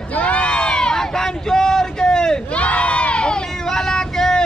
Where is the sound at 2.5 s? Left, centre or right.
Left.